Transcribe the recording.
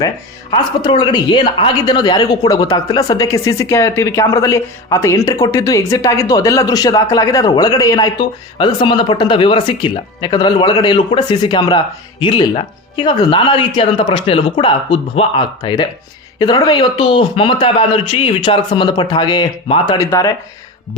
ಆಸ್ಪತ್ರೆ ಒಳಗಡೆ ಏನು ಆಗಿದೆ ಅನ್ನೋದು ಯಾರಿಗೂ ಕೂಡ ಗೊತ್ತಾಗ್ತಿಲ್ಲ. ಸದ್ಯಕ್ಕೆ CCTV ಕ್ಯಾಮ್ರಾದಲ್ಲಿ ಆತ ಎಂಟ್ರಿ ಕೊಟ್ಟಿದ್ದು, ಎಕ್ಸಿಟ್ ಆಗಿದ್ದು ಅದೆಲ್ಲ ದೃಶ್ಯ ದಾಖಲಾಗಿದೆ. ಅದರ ಒಳಗಡೆ ಏನಾಯಿತು, ಅದಕ್ಕೆ ಸಂಬಂಧಪಟ್ಟಂತ ವಿವರ ಸಿಕ್ಕಿಲ್ಲ. ಯಾಕಂದ್ರೆ ಅಲ್ಲಿ ಒಳಗಡೆ ಎಲ್ಲೂ ಕೂಡ CC camera ಇರಲಿಲ್ಲ. ಹೀಗಾಗಿ ನಾನಾ ರೀತಿಯಾದಂಥ ಪ್ರಶ್ನೆ ಎಲ್ಲವೂ ಕೂಡ ಉದ್ಭವ ಆಗ್ತಾ ಇದೆ. ಇದರ ನಡುವೆ ಇವತ್ತು ಮಮತಾ ಬ್ಯಾನರ್ಜಿ ಈ ವಿಚಾರಕ್ಕೆ ಸಂಬಂಧಪಟ್ಟ ಹಾಗೆ ಮಾತಾಡಿದ್ದಾರೆ.